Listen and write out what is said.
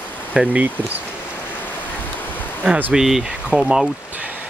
10 meters. As we come out.